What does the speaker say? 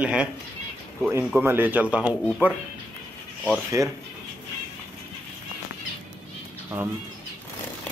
हैं तो इनको मैं ले चलता हूँ ऊपर और फिर हम।